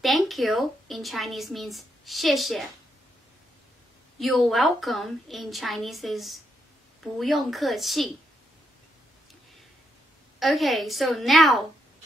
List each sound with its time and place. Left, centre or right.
0.0 s a woman's voice: centre
4.2 s a woman's voice: centre
10.4 s a woman's voice: centre